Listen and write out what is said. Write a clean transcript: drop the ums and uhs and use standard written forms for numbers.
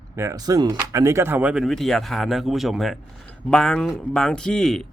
เนี่ยซึ่งอันนี้ก็ทำไว้เป็นวิทยาทานนะคุณผู้ชมฮะ บางที่